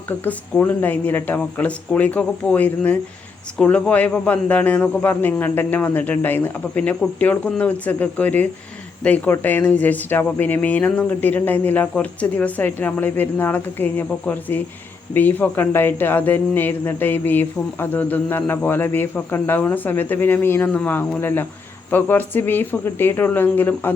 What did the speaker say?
മക്കൾക്ക് സ്കൂളുണ്ടായിരുന്നില്ല കേട്ടോ. മക്കൾ സ്കൂളിലേക്കൊക്കെ പോയിരുന്ന്. സ്കൂളിൽ പോയപ്പോൾ ബന്ധാണ് എന്നൊക്കെ പറഞ്ഞ് ഇങ്ങോട്ട് തന്നെ വന്നിട്ടുണ്ടായിരുന്നു. അപ്പോൾ പിന്നെ കുട്ടികൾക്കൊന്ന് ഉച്ചക്കൊക്കെ ഒരു ഇതായിക്കോട്ടെ എന്ന് വിചാരിച്ചിട്ട്. അപ്പോൾ പിന്നെ മീനൊന്നും കിട്ടിയിട്ടുണ്ടായിരുന്നില്ല. കുറച്ച് ദിവസമായിട്ട് നമ്മൾ ഈ പെരുന്നാളൊക്കെ കഴിഞ്ഞപ്പോൾ കുറച്ച് ബീഫൊക്കെ ഉണ്ടായിട്ട് അത് തന്നെ ഇരുന്നിട്ട് ഈ ബീഫും അതും ഇതും എന്ന് പറഞ്ഞ പോലെ ബീഫൊക്കെ ഉണ്ടാവുന്ന സമയത്ത് പിന്നെ മീനൊന്നും വാങ്ങൂലല്ലോ. അപ്പോൾ കുറച്ച് ബീഫ് കിട്ടിയിട്ടുള്ളെങ്കിലും.